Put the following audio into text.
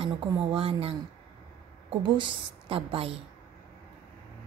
Ano gumawa ng kubos tabay.